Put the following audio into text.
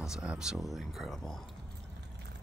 It's absolutely incredible.